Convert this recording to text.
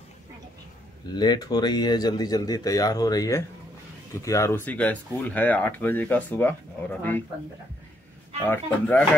Late हो रही है, जल्दी जल्दी तैयार हो रही है क्योंकि आरुषि का स्कूल है 8 बजे का सुबह और अभी 8:15 का।